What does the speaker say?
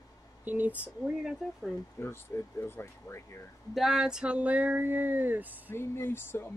He needs. Where you got that from? It was like right here. That's hilarious. He needs some.